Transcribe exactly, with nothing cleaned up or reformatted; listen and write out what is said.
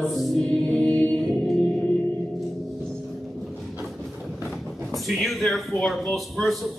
To you, therefore, most merciful.